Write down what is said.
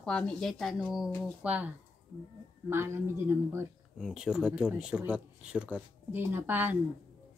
Kwami jay tano kwa. Maalam di number. Shortcut yun, shortcut, shortcut. Di napan.